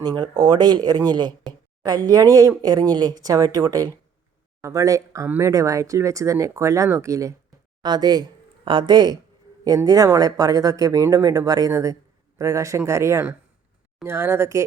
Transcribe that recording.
നിങ്ങൾ ഓടയിൽ എറിഞ്ഞില്ലേ? കല്യാണിയെയും എറിഞ്ഞില്ലേ ചവറ്റുകുട്ടയിൽ? അവളെ അമ്മയുടെ വയറ്റിൽ വെച്ച് തന്നെ കൊല്ലാൻ നോക്കിയില്ലേ? അതെ അതെ. എന്തിനാ മോളെ പറഞ്ഞതൊക്കെ വീണ്ടും വീണ്ടും പറയുന്നത്? പ്രകാശൻ കരയാണ്. ഞാനതൊക്കെ.